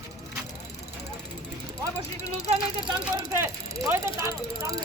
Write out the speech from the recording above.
ওই বসি একটু লুজ দেন, এই যে টান করে দে। ওই যে টান।